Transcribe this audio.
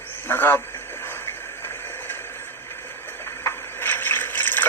นะครับ